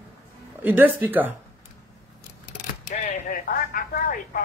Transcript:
E dey speaker. I say.